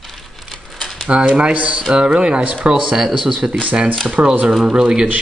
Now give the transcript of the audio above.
A nice, really nice pearl set. This was 50 cents. The pearls are in really good